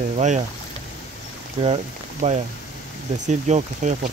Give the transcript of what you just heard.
Vaya, decir yo que soy afortunado.